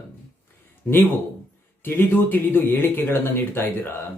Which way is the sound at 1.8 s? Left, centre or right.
Left.